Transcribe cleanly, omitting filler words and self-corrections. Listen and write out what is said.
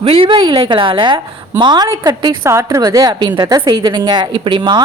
வில்வ இலைகளால மாலை கட்டி சாற்றுவது அப்படின்றத செய்திடுங்க. இப்படி.